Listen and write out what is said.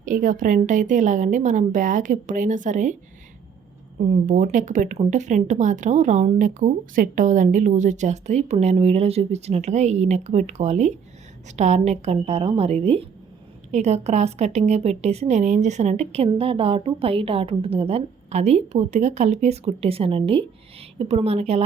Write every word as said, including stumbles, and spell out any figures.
ఇక ఫ్రంట్ అయితే ఇలాగండి. మనం బ్యాక్ ఎప్పుడైనా సరే బోట్ నెక్ పెట్టుకుంటే ఫ్రంట్ మాత్రం round neck set అవ్వదండి, లూజ్ వచ్చేస్తాయి. ఇప్పుడు నేను వీడియోలో చూపించినట్లుగా ఈ నెక్ పెట్టుకోవాలి, స్టార్ నెక్ అంటారు మరి ఇది. ఇక క్రాస్ కట్టింగే పెట్టేసి నేను ఏం చేశానంటే కింద డాటు పై డాట్ ఉంటుంది కదా, అది పూర్తిగా కలిపేసి కుట్టేశానండి. ఇప్పుడు మనకి ఎలా